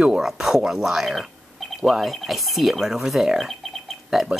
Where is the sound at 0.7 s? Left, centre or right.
Centre.